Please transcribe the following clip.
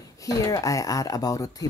Here I add about a